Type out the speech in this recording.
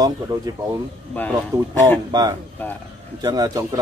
ក៏ដូចជាបងប្រុសទូចផងបាទ។ បាទ។ អញ្ចឹងចុងក្រោយ។